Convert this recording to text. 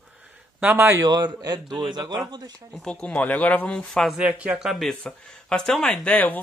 Na maior é 2. Agora eu vou deixar um pouco mole. Agora vamos fazer aqui a cabeça. Pra ter uma ideia, eu vou